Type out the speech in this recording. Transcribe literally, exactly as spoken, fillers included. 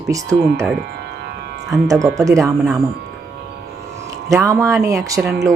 జపిస్తూ ఉంటాడు. అంత గొప్పది రామనామం. రామ అనే అక్షరంలో.